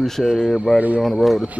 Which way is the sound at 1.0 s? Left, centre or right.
Centre.